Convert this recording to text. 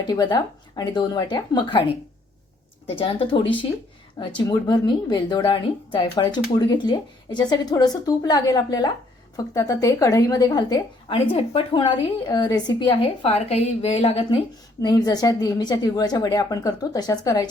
वाटी बदाम आणि 2 वाट्या मखाणे. त्याच्यानंतर थोडीशी चिमूटभर मी वेलदोडा आणि जायफळाची पूड घेतली आहे. याच्यासाठी थोडंसं तूप लागेल आपल्याला, फक्त आता ते कढईमध्ये घालते आणि झटपट होणारी रेसिपी आहे, फार काही वेळ लागत नाही. नाही जशा नेहमीच्या तिळगुळाच्या वड्या आपण करतो तशाच करायच्या.